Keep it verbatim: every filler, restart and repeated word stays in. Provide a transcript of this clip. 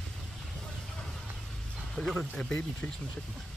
Look at a baby chasing chickens.